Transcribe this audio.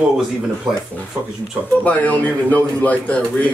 It was even a platform. Fuck is you talking about? Nobody don't even know you like that, Reed.